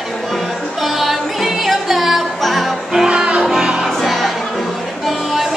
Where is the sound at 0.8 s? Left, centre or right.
Centre.